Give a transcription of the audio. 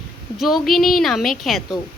যোগিনী নামে খ্যাত।